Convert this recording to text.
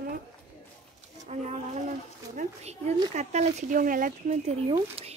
நான் வளர்ந்து போகிறேன். இது வந்து கத்தாழை செடி, உங்க எல்லாத்துக்குமே தெரியும்.